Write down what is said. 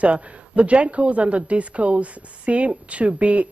The Gencos and the Discos seem to be